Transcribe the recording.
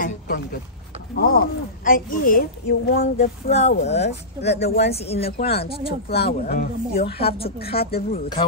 断根。 Oh, and if you want the flowers, the ones in the ground to flower, you have to cut the roots.